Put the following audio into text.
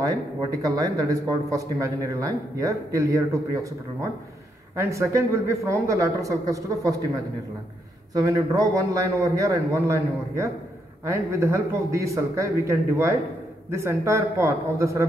Line, vertical line, that is called first imaginary line here till here to preoccipital notch, and second will be from the lateral sulcus to the first imaginary line. So when you draw one line over here and one line over here, and with the help of these sulci we can divide this entire part of the